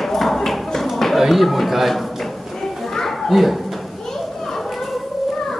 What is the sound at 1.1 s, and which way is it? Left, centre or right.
Speech, centre.